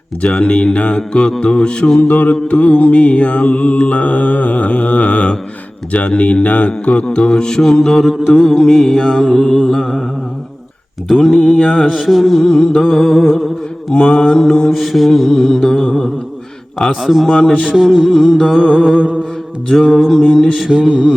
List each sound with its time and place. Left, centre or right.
0.2 s mantra: left
2.0 s mantra: left; by 10.0 s centre
11.1 s mantra: centre
11.6 s mantra: centre
11.9 s mantra: centre
12.8 s mantra: centre
13.9 s mantra: left
14.7 s mantra: centre
17.5 s mantra: left
17.7 s music: centre
18.9 s music: right
19.8 s music: centre
20.3 s mantra: centre
20.7 s music: centre